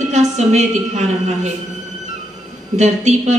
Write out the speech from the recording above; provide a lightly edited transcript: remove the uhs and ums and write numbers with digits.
का समय दिखा रहा है। धरती पर।